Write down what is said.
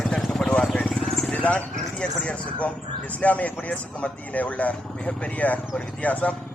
தேர்ந்தெடுக்கப்படுவார்கள். இதுதான் இந்திய குடியரசுக்கும் இஸ்லாமிய குடியரசுக்கும் மத்தியிலே உள்ள மிகப்பெரிய ஒரு வித்தியாசம்.